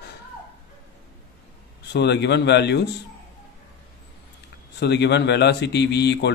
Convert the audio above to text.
So the given values, so the given velocity v equal